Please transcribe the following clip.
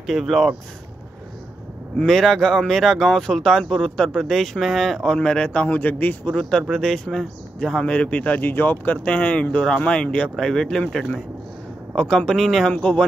के व्लॉग्स। मेरा गांव सुल्तानपुर उत्तर प्रदेश में है और मैं रहता हूं जगदीशपुर उत्तर प्रदेश में, जहां मेरे पिताजी जॉब करते हैं Indorama India private limited में। और कंपनी ने हमको 1